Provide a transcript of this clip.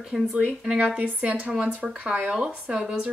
Kinslee, and I got these Santa ones for Kyle. So those are